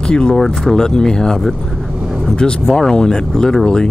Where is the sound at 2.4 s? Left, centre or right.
Centre.